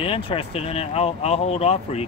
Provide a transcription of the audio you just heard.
Interested in it, I'll hold off for you.